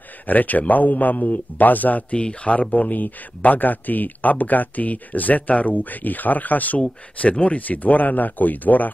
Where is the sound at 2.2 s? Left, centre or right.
Left.